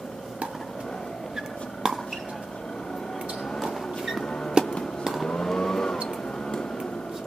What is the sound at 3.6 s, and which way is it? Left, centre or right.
Vehicle, centre.